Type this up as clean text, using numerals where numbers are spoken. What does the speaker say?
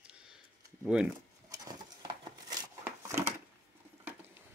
Bueno.